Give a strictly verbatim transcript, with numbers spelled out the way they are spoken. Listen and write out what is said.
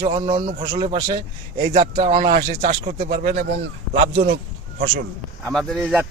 অন্য অন্য ফসলের পাশে এই জাতটা অনায়াসে চাষ করতে পারবেন এবং লাভজনক ফসল। আমাদের এই জাত।